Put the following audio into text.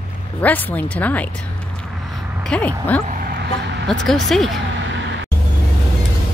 Wrestling tonight. Okay, well, let's go see.